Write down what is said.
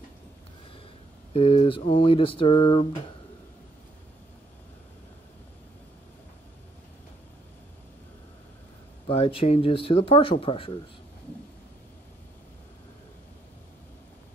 Is only disturbed by changes to the partial pressures.